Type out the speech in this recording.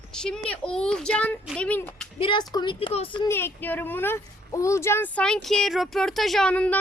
Şimdi Oğulcan, demin biraz komiklik olsun diye ekliyorum bunu. Oğulcan sanki röportaj anından.